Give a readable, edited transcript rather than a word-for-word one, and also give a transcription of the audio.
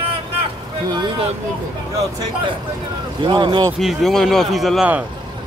Yo, take that. They want to know if he's alive.